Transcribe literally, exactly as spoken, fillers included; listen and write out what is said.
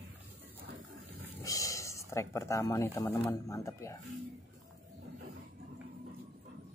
Strike pertama nih teman-teman, mantap ya.